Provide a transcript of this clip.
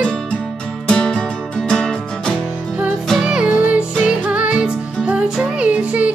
Her feelings she hides, her dreams she